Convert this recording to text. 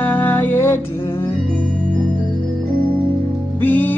Ayé dùn bí.